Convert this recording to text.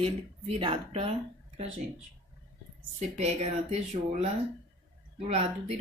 Ele virado pra gente. Você pega a lantejoula do lado direito.